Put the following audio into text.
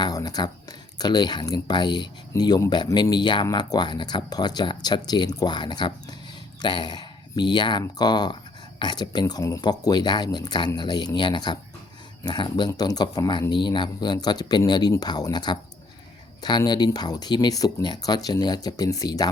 นะครับ ก็เลยหันกันไปนิยมแบบไม่มีย่ามมากกว่านะครับ เพราะจะชัดเจนกว่านะครับ แต่มีย่ามก็อาจจะเป็นของหลวงพ่อกวยได้เหมือนกันอะไรอย่างเงี้ยนะครับ นะฮะเบื้องต้นก็ประมาณนี้นะเพื่อนๆก็จะเป็นเนื้อดินเผานะครับ ถ้าเนื้อดินเผาที่ไม่สุกเนี่ยก็จะเนื้อจะเป็นสีดำ